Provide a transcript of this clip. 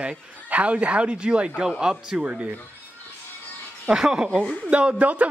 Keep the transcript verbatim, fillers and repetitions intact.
How, how did you like go up to her, dude? Oh, no, don't tell